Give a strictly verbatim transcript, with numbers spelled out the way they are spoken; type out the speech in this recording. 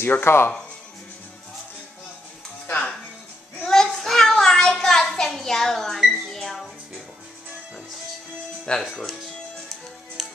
Your call. Scott. Look how I got some yellow on here. It's beautiful. Nice. That is gorgeous.